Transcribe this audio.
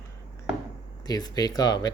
TeamSpeak ก็ไม่